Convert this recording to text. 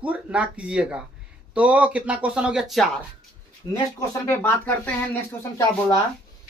ना कीजिएगा। तो कितना क्वेश्चन हो गया? 4। नेक्स्ट क्वेश्चन पे बात करते हैं। नेक्स्ट क्वेश्चन क्या बोला?